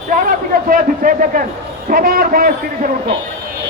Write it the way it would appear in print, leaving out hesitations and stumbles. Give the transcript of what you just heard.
চেহারা দিকে চলে দিচ্ছে, দেখেন সবার বয়স 30-এর ঊর্ধ্ব।